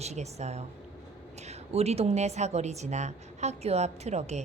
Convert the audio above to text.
주시겠어요. 우리 동네 사거리 지나 학교 앞 트럭에.